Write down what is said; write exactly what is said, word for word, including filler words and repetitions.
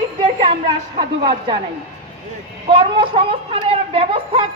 মালিকদেরকে আমরা সাধুবাদ জানাই। কর্মসংস্থানের ব্যবস্থা।